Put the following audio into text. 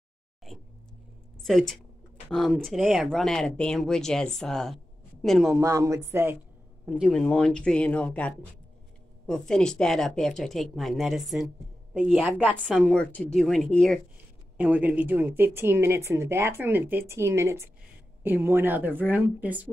So today I've run out of bandwidth, as Minimal Mom would say. I'm doing laundry and all got. We'll finish that up after I take my medicine. But yeah, I've got some work to do in here. And we're going to be doing 15 minutes in the bathroom and 15 minutes in one other room this week.